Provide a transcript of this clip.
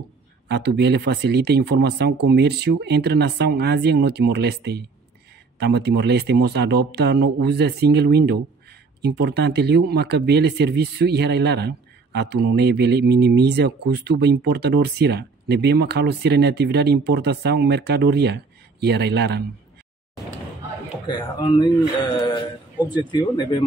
Atu bele fasilita informasaun komérsiu entre nasaun ASEAN no Timor-Leste. Tanba Timor-Leste mós adota no uza single window, importante liu maka bele servisu iha rai-laran, atu nune'e bele minimiza kustu ba importadór sira ne'ebé mak halo sira-nia atividade importasaun merkadoria iha rai-laran. Oke, ha'u hanoin objetivu ne'ebé.